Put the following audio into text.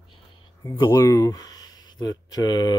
Glue that